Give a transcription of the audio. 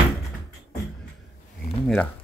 Y mira.